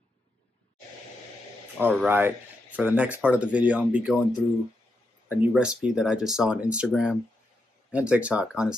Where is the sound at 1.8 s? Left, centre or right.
Centre.